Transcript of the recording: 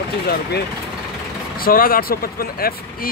25,000 रुपये। स्वराज 855 FE।